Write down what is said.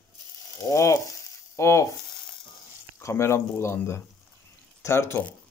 Of. Of. Kameram buğulandı. Terto.